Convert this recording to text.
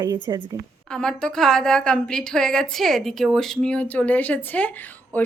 খাইয়েছে আজকে। আমার তো খাওয়া দাওয়া কমপ্লিট হয়ে গেছে, এদিকে অশ্মিও চলে এসেছে।